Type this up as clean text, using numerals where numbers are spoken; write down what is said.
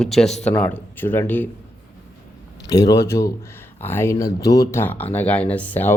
చేస్తున్నాడు. చూడండి, ఈరోజు ఆయన దూత అనగా ఆయన సేవ.